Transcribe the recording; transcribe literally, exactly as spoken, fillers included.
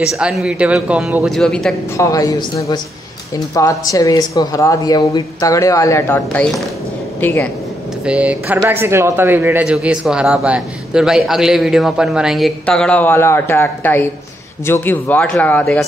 इस unbeatable combo को जो अभी तक था भाई, उसने कुछ इन पाँच छः बेस को हरा दिया, वो भी तगड़े वाले अटैक टाइप, ठीक है। तो फिर खरबैक से इकलौता बेब्लेड है जो कि इसको हरा पाया। तो भाई अगले वीडियो में अपन बनाएंगे एक तगड़ा वाला अटैक टाइप जो कि वाट लगा देगा।